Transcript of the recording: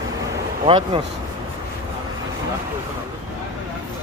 Wat nos.